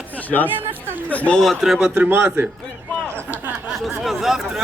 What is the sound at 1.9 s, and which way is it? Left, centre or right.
Speech, right.